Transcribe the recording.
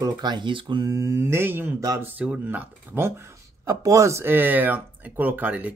Colocar em risco nenhum dado seu, nada, tá bom? Após colocar ele